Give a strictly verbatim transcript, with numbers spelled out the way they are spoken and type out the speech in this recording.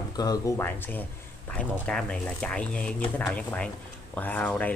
Cơ của bạn xe tải màu cam này là chạy như thế nào nha các bạn. Wow, đây.